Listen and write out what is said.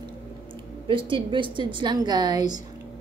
Roasted, roasted lang, guys.